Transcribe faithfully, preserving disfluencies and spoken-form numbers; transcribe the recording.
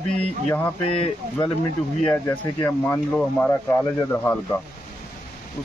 भी यहाँ पे डेवलपमेंट हुई है, जैसे कि हम मान लो हमारा कॉलेज है दरहाल का।